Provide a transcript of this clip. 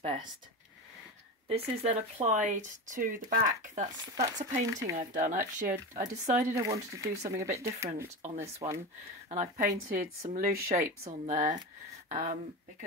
Best. This is then applied to the back. That's a painting I've done. Actually, I decided I wanted to do something a bit different on this one, and I painted some loose shapes on there because